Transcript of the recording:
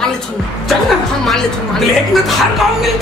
मान लेथन। चल ना। हाँ, मान लेथन, मान लेथन। ब्लैक में तो हर गाँव मिलथे।